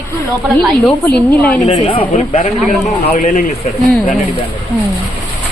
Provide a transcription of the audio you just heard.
లోపల. ఏంటి లోపల ఇన్ని లైనింగ్స్ వేసారు? బ్రాండెడ్ కదా, నాలుగు లైనింగ్లు ఇస్తాడు, బ్రాండెడ్ బ్రాండెడ్.